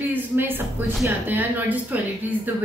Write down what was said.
में सब कुछ ही आता है, not just toiletries, the.